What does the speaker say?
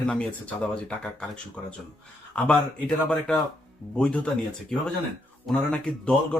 নামিয়েছে চাঁদাবাজি টাকা কালেকশন করার জন্য। আবার এটার আবার একটা বৈধতা নিয়েছে কিভাবে জানেন? ওনারা নাকি দল।